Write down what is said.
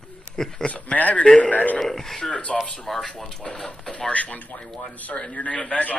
So, may I have your name and badge number? Sure, it's Officer Marsh 121. Marsh 121, sir, and your name and badge number?